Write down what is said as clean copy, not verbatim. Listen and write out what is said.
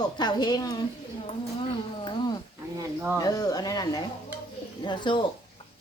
ค ท้าวเฮง อันนั้นบ่ เออ อันนั้นไหน ท้าวโชค